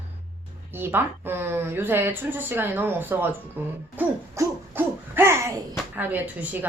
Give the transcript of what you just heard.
2번? 요새 춤출 시간이 너무 없어가지고 9, 9, 9, 헤이! 하루에 2시간.